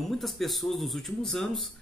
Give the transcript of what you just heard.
Muitas pessoas nos últimos anos.